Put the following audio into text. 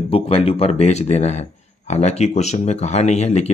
Book value पर बेच देना है। हालांकि क्वेश्चन में कहा नहीं है, लेकिन।